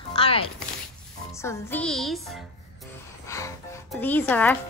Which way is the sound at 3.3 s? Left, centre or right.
Centre.